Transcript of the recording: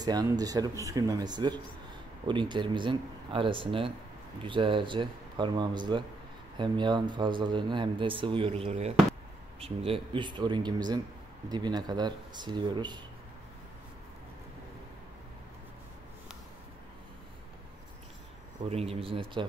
Yağının dışarı püskürmemesidir. O-ringlerimizin arasını güzelce parmağımızla hem yağın fazlalığını hem de sıvıyoruz oraya. Şimdi üst o-ringimizin dibine kadar siliyoruz. O-ringimizin etrafı.